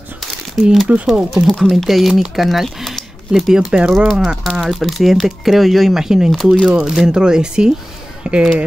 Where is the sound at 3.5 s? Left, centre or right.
Centre.